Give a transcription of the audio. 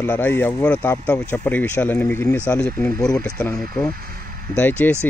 ఎవ్వరు తాపతాపు చెప్పరు ఈ విషయాలన్నీ. మీకు ఇన్నిసార్లు చెప్పి నేను బోరు కొట్టిస్తున్నాను మీకు. దయచేసి.